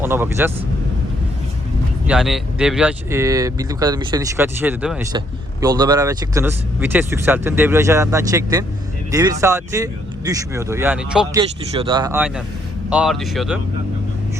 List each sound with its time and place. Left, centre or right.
0.0 s speech: centre
2.0 s speech: centre
11.7 s speech: centre